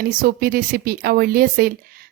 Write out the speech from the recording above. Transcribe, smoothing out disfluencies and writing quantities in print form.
आणि सोपी रेसिपी आवडली असेल.